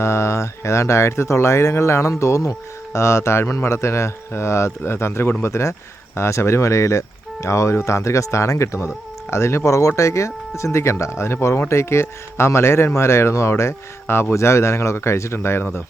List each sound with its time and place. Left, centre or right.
0.0 s speech: left